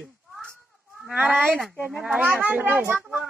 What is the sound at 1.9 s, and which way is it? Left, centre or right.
Speech, centre.